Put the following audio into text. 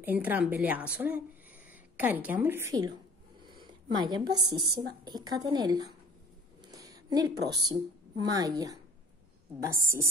Entrambe le asole, carichiamo il filo, maglia bassissima e catenella. Nel prossimo maglia bassissima.